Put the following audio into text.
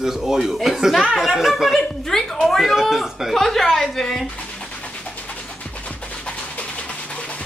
That's oil. It's not. I'm not gonna drink oil. Like, close your eyes, man.